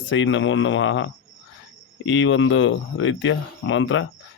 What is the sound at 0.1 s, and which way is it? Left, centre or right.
Speech, left.